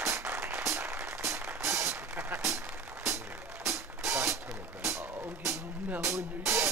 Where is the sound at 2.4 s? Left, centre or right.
Right.